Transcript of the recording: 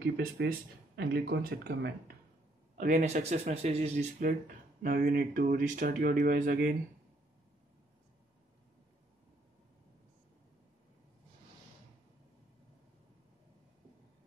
Keep a space and click on set command. Again a success message is displayed. Now you need to restart your device again.